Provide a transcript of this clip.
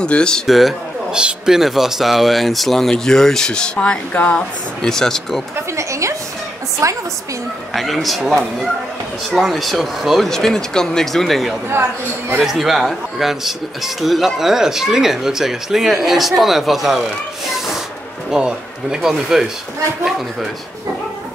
Dus de spinnen vasthouden en slangen. Jezus. My god. Hier staat zijn kop. Wat vind je enger? Een slang of een spin? Ja, ik denk een slang. Een slang is zo groot. Een spinnetje kan niks doen, denk ik altijd maar. Maar dat is niet waar. We gaan slingen, wil ik zeggen. Slingen en spannen vasthouden. Oh, ik ben echt wel nerveus. Echt wel nerveus.